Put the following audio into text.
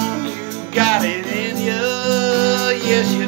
You got it in you, yes you.